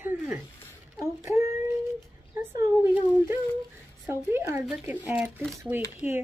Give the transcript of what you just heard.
Time. Okay, that's all we gonna do. So we are looking at this wig here.